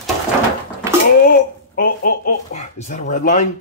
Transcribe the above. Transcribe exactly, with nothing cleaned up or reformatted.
Oh, oh, oh, oh. Is that a red line?